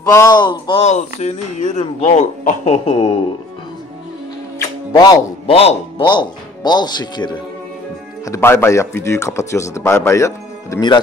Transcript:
Bal bal seni yerim bal. Oh. Bal bal bal bal şekeri. Hadi bay bay yap, videoyu kapatıyoruz, hadi bay bay yap. Hadi Miraç.